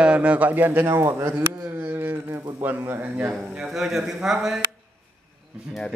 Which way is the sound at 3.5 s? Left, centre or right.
Centre.